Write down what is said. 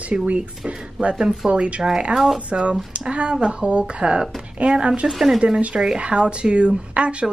2 weeks, let them fully dry out. So I have a whole cup and I'm just going to demonstrate how to actually